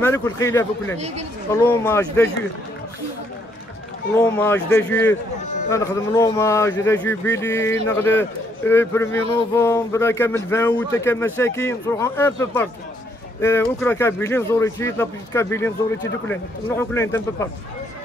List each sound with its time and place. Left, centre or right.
0.0 s a man's voice: centre
0.9 s speech: right
1.5 s a man's voice: centre
4.2 s a man's voice: centre